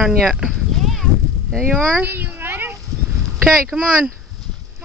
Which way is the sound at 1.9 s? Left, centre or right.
Right.